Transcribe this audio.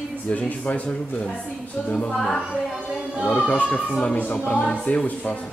E a gente vai se ajudando, se dando as mãos. Agora, o que eu acho que é fundamental para manter o espaço.